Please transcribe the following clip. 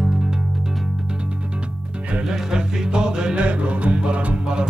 El ejército del Ebro, rumba la rumba la.